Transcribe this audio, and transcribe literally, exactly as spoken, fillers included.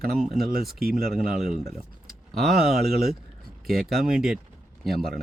എന്നുള്ള സ്കീമിൽ ഇറങ്ങുന്ന ആളുകളുണ്ടല്ലോ, ആ ആളുകൾ കേൾക്കാൻ വേണ്ടി ഞാൻ പറയണത്.